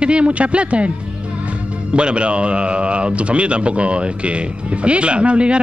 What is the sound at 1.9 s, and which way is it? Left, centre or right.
Speech, right.